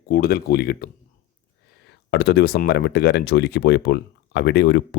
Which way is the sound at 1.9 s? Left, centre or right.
Left.